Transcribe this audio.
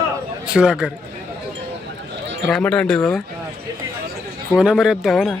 సుధాకర్ రామట అంటే కదా. Phone number చెప్తావా?